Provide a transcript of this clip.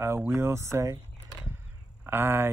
I will say I